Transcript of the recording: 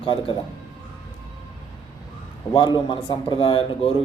కాదు కదా. వాళ్ళు మన సంప్రదాయాలను.